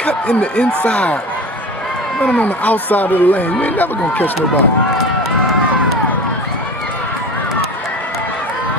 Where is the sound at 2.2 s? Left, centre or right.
Left.